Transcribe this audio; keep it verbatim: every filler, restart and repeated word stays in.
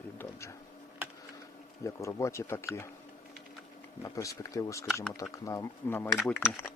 І добре. Як у роботі, так і на перспективу, скажімо так, на, на майбутнє.